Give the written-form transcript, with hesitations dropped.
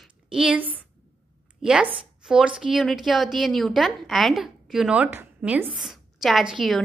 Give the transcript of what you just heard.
Is, yes, force की unit क्या होती है? Newton, and Q naught means charge की।